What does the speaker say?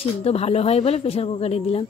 সিদ্ধ ভালো হয় বলে প্রেশার কুকারে দিলাম।